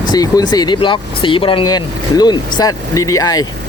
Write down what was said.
4x4 diff lock สีบรอนซ์เงิน รุ่น ZDDI.